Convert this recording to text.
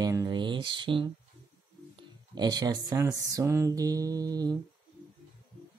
Vendo este. Este é Samsung.